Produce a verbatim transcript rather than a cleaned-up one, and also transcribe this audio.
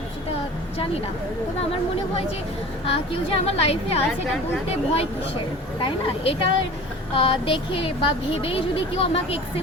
সেটা জানি না। তবে আমার মনে হয় যে আহ, কেউ যে আমার লাইফে আছে এটা বলতে ভয় কিসের, তাই না? এটা আহ, দেখে বা ভেবেই যদি কেউ আমাকে একসেপ্ট।